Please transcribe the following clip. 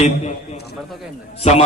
સમા.